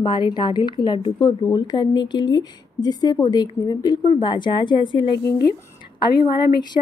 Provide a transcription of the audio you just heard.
हमारे नारियल के लड्डू को रोल करने के लिए, जिससे वो देखने में बिल्कुल बाजार जैसे लगेंगे। अभी हमारा मिक्सचर।